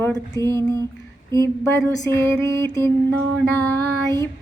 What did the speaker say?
ಕೊಡ್ತೀನಿ, ಇಬ್ಬರು ಸೇರಿ ತಿನ್ನೋಣ.